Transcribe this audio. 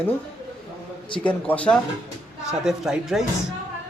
Chicken কষা, সাথে fried rice.